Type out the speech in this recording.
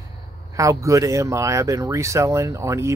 How good am I? I've been reselling on eBay.